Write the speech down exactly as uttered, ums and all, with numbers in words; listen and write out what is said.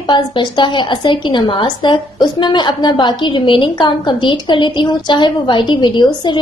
पास बचता है असर की नमाज तक, उसमें मैं अपना बाकी रिमेनिंग काम कंप्लीट कर लेती हूँ, चाहे वो Y T videos से।